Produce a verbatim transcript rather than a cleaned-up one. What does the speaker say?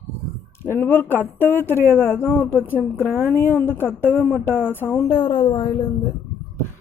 ரெண்டு பேரும் கத்தவே தெரியாது, அதுதான் ஒரு பிரச்சனை. கிராணியும் வந்து கத்தவே மாட்டா, சவுண்டே வராது வாயிலேருந்து.